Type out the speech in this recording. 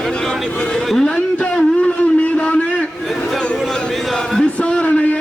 லஞ்ச ஊழல் மீதான விசாரணையை.